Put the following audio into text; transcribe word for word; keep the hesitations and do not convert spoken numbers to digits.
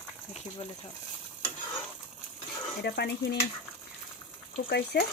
দেখিবলৈ চাওক, এতিয়া পানীখিনি শুকাইছে।